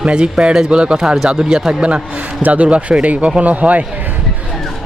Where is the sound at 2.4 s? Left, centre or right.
Right.